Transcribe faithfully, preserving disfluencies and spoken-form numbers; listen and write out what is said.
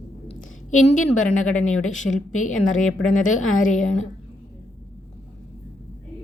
Indian ഭരണഘടനയുടെ ശില്പി എന്നറിയപ്പെടുന്നത് ആരെയാണ്?